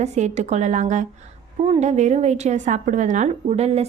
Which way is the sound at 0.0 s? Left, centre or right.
Right.